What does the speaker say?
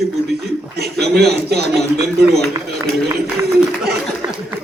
कोटीची, त्यामुळे आमचं मानधन पण वाढेल त्याबरोबर.